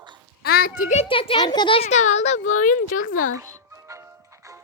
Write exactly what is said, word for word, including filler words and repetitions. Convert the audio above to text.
Aa, Arkadaşlar valla bu oyun çok zor.